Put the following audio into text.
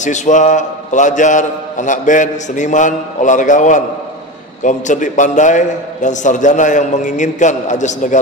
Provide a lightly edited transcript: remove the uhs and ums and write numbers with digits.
Siswa, pelajar, anak band, seniman, olahragawan, kaum cerdik pandai, dan sarjana yang menginginkan ajas negara.